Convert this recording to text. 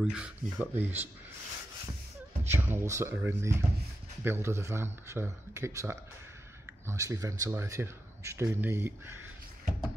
Roof, you've got these channels that are in the build of the van, so it keeps that nicely ventilated. I'm just doing the